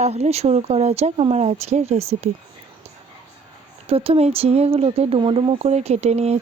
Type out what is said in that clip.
তাহলে শুরু করা যাক আমার আজকের রেসিপি। প্রথমে ঝিঙেগুলোকে ডুমো ডুমো করে কেটে নিয়ে।